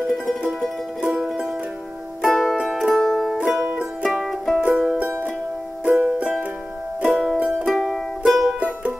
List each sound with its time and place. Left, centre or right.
0.0 s music: centre
1.0 s music: centre
2.2 s music: centre
2.5 s music: centre
2.8 s music: centre
4.6 s music: centre
7.6 s music: centre
8.5 s music: centre